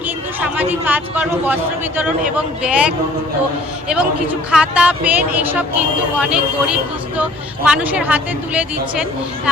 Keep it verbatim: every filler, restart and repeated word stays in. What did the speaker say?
কিন্তু সামাজিক কাজকর্ম, বস্ত্র বিতরণ এবং ব্যাগ এবং কিছু খাতা, পেন এইসব কিন্তু অনেক গরিব দুস্থ মানুষের হাতে তুলে দিচ্ছেন।